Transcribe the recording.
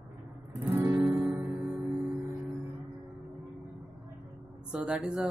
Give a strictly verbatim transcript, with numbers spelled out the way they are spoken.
So that is a